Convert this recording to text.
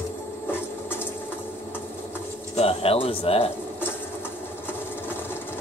The hell is that?